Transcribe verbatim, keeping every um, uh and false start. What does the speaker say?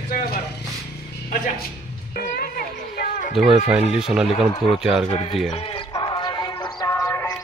देखो ये फाइनली सोनालिका ने पूरा तैयार कर दिया है।